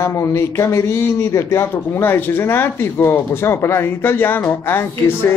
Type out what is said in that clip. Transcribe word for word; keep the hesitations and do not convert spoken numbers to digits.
Siamo nei camerini del Teatro Comunale Cesenatico, possiamo parlare in italiano anche se